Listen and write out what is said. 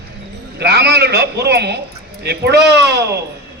గ్రామాలలో పూర్వము ఎప్పుడో.